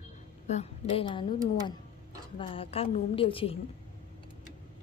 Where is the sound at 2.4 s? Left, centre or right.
Left.